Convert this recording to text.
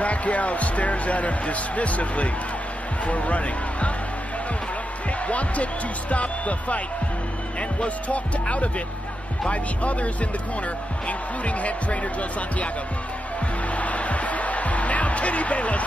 Pacquiao stares at him dismissively for running. Wanted to stop the fight and was talked out of it by the others in the corner, including head trainer Joe Santiago. Now Kenny Bayless.